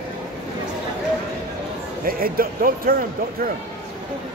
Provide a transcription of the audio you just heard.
Hey, don't turn him, don't turn him.